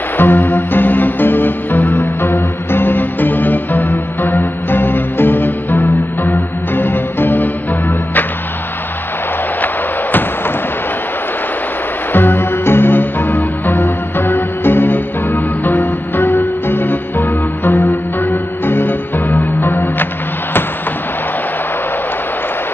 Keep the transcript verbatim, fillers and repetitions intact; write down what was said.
(no speech)